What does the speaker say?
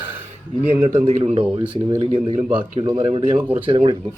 ഇനി അങ്ങോട്ട് എന്തെങ്കിലും ഉണ്ടോ ഈ സിനിമയിൽ, ഇനി എന്തെങ്കിലും ബാക്കിയുണ്ടോ എന്ന് അറിയാൻ വേണ്ടി ഞങ്ങൾ കുറച്ച് നേരം കൂടി ഇരുന്നു.